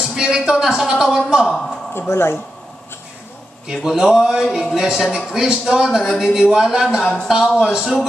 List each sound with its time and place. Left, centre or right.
0.0 s a man's voice: centre
1.5 s speech: centre
2.0 s speech: left
3.6 s a man's voice: centre